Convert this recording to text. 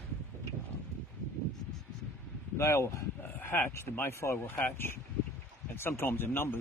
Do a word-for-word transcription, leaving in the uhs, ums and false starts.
They'll hatch, the mayfly will hatch, and sometimes in numbers.